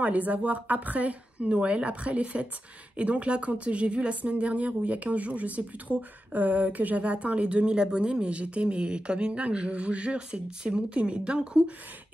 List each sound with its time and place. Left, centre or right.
0.0 s speech: right